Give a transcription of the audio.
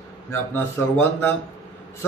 मी आपणा सर्वांना.